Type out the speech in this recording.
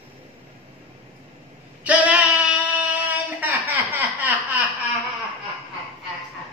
Charan!